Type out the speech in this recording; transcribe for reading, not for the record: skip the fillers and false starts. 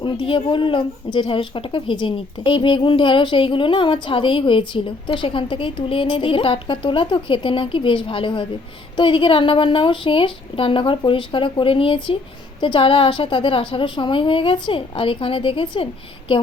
দিয়ে বললাম যে ঢ্যাঁড়স কটাকে ভেজে নিতে। এই বেগুন ঢ্যাঁড়স এইগুলো না আমার ছাদেই হয়েছিল, তো সেখান থেকেই তুলে এনে দিল। টাটকা তোলা তো খেতে নাকি বেশ ভালো হবে। তো এদিকে রান্নাবান্নাও শেষ, রান্নাঘর পরিষ্কারও করে নিয়েছি। তো যারা আসা তাদের আসারও সময় হয়ে গেছে। আর এখানে দেখেছেন।